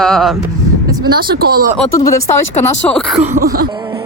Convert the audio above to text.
Наше коло. Отут буде вставочка нашого кола.